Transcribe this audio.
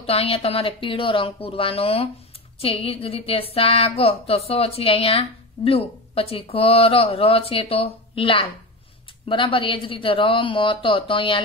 તો અહીંયા તમારે પીળો રંગ પૂરવાનો છે. એ જ રીતે સાગ, તો સ છે અહીંયા બ્લુ, પછી ઘ ર, ર છે તો લાલ, બરાબર. એ જ રીતે ર મ તો અહીંયા.